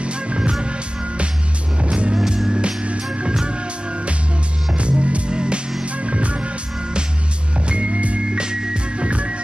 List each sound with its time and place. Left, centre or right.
0.0 s music: right
2.1 s music: centre
2.6 s music: right
5.3 s music: right
5.9 s music: right
8.3 s music: right